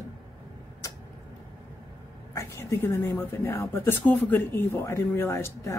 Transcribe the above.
I can't think of the name of it now, but The School for Good and Evil. I didn't realize that